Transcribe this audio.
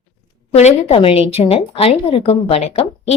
உலக தமிழ் நெஞ்சங்கள் அனைவருக்கும் வணக்கம்.